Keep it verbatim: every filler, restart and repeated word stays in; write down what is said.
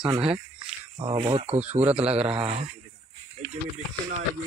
है और बहुत खूबसूरत लग रहा है।